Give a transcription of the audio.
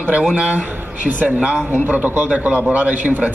Împreună și semna un protocol de colaborare și înfrățire.